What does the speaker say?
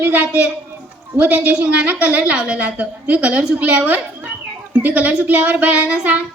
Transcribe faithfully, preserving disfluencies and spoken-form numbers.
जाते व त्यांच्या शिंगांना कलर लावला जातं. ते कलर सुकल्यावर ते कलर सुकल्यावर बैलांना सांग.